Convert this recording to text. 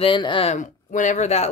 Then whenever that